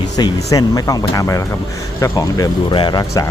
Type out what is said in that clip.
4 เส้นไม่ต้องไปทำอะไรแล้วครับ เจ้าของเดิมดูแลรักษา